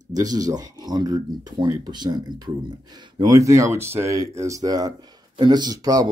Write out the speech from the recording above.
This is 120% improvement. The only thing I would say is that, and this is probably